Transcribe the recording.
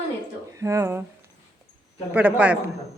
येतो. हो, पड पाय.